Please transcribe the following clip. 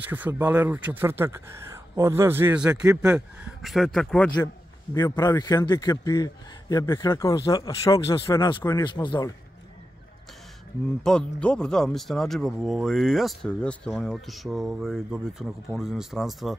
Fudbaler u četvrtak odlazi iz ekipe, što je takođe bio pravi hendikep i ja bih rekao šok za sve nas koji nismo znali. Pa dobro, da, Mr. Nadžibabu, ovaj, jeste, on je otišao, ovaj, dobio tu neku ponudu iz inostranstva.